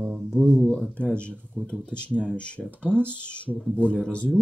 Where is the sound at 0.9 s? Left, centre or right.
Left.